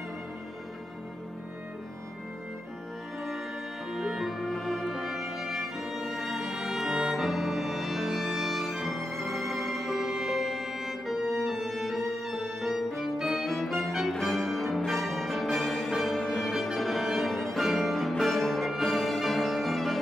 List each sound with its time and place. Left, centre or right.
3.9 s music: centre